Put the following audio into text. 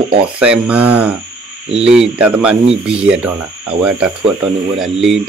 အီၣ်သဲမၤ 4.2 billion dollar အဝဲတၢ်ထူးအတီၤန့ၣ်အိၣ်ဝဲဒၣ်